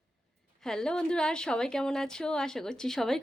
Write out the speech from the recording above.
Hello বন্ধুরা, সবাই কেমন আছো? আশা করছি সবাই।